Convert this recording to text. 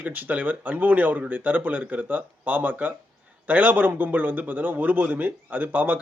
கட்சி தலைவர் அன்புமணி அவர்களுடைய தரப்புல இருக்கிறதா பாமக. தைலாபுரம் கும்பல் வந்து பார்த்தீங்கன்னா ஒருபோதுமே அது பாமக.